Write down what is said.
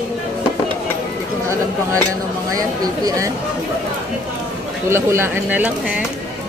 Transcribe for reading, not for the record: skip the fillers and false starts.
Hindi ko na alam pangalan ng mga yan, Pipi, eh. Hula-hulaan na lang, he.